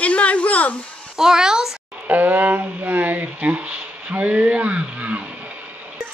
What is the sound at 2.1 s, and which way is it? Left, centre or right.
Speech, right.